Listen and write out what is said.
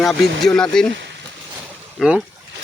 Video natin. No?